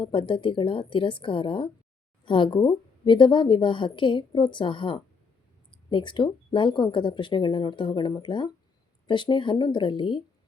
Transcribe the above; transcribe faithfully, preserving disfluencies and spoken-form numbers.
ಪದ್ಧತಿಗಳ ತಿರಸ್ಕಾರ ಹಾಗೂ ವಿಧವಾ ವಿವಾಹಕ್ಕೆ ಪ್ರೋತ್ಸಾಹ. ನೆಕ್ಸ್ಟು ನಾಲ್ಕು ಅಂಕದ ಪ್ರಶ್ನೆಗಳನ್ನ ನೋಡ್ತಾ ಹೋಗೋಣ ಮಕ್ಕಳ. ಪ್ರಶ್ನೆ ಹನ್ನೊಂದರಲ್ಲಿ.